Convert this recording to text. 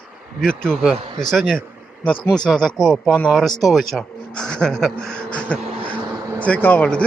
В Ютубі. І сьогодні наткнувся на такого пана Арестовича. Цікава людина.